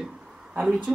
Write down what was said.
And which